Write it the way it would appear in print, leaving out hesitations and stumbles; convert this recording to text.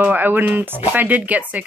I wouldn't, if I did get sick,